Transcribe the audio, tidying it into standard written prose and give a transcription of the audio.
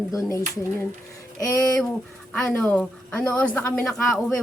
Donation yun. Eh, ano oras na kami nakauwi?